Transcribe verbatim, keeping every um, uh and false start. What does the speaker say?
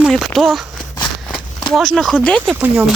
Як то можна ходити по ньому.